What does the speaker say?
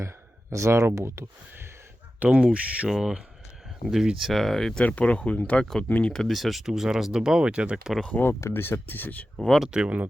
За роботу. Тому що, дивіться, і тепер порахуємо, так, от мені 50 штук зараз додавить, я так порахував, 50 тисяч. Вартує воно.